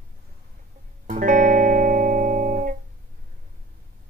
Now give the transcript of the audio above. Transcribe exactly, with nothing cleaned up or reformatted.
(no speech)